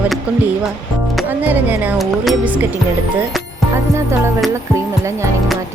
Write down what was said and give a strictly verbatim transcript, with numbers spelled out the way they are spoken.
എല്ലാവർക്കും ലീവാ. അന്നേരം ഞാൻ ആ ഓറിയോ ബിസ്ക്കറ്റിങ്ങെടുത്ത് അതിനകത്തുള്ള വെള്ള ക്രീമെല്ലാം ഞാനിങ്ങ് മാറ്റി.